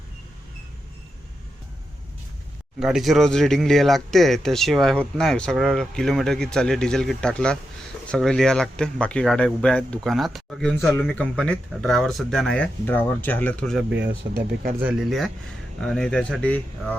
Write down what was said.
गाडीची रोज रिडिंग लिहायला लागते, त्याशिवाय होत नाही. सगळं किलोमीटर किती चालले, डिझेल किती टाकला, सगळं लिहायला लागते. बाकी गाड्या उभ्या आहेत दुकानात. घेऊन चाललो मी कंपनीत. ड्रायव्हर सध्या नाही आहे. ड्रायव्हरची हालत थोडी सध्या बेकार झालेली आहे आणि त्यासाठी.